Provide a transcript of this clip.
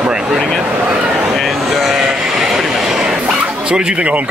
Right. Pruning it, and that's pretty much it. So what did you think of Homecoming?